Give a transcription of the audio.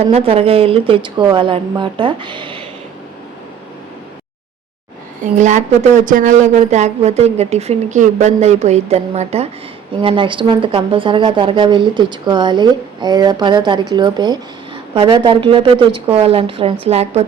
త్వరగా వెళ్ళి తెచ్చుకోవాలన్నమాట. ఇంక లేకపోతే వచ్చే నెలలో కూడా తేకపోతే ఇంకా టిఫిన్కి ఇబ్బంది అయిపోయిద్ది అనమాట. ఇంకా నెక్స్ట్ మంత్ కంపల్సరీగా త్వరగా వెళ్ళి తెచ్చుకోవాలి. 10వ తారీఖు లోపే, 10వ తారీఖు లోపే తెచ్చుకోవాలంట ఫ్రెండ్స్. లేకపోతే.